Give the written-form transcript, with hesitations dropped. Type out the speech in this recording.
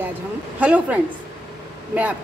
आज हम hello friends, मैं।